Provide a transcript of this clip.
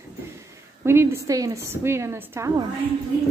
We need to stay in a suite in this tower.